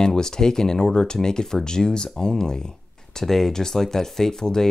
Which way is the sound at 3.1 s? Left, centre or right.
Centre.